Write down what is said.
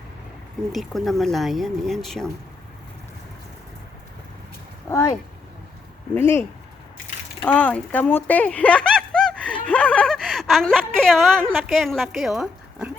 Hindi ko namalayan. Ayan siya, oh. Oy, Emily. Oh, kamote. Ang laki, oh. Ang laki, ang laki, oh.